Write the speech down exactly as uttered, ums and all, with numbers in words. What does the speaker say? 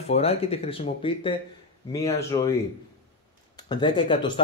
Φορά και τη χρησιμοποιείτε μία ζωή. δέκα εκατοστά.